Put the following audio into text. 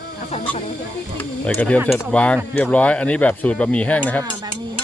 ใส่กระเทียมเสร็จวางเรียบร้อย อันนี้แบบสูตรบะหมี่แห้งนะครับ แบบนี้